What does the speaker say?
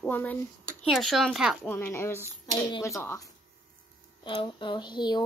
Woman. Here, show him Catwoman. It was off. Oh, heel.